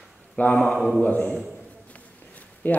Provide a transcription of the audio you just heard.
Lama Urwati.